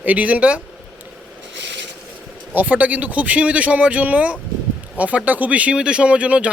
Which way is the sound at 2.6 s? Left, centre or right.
Right.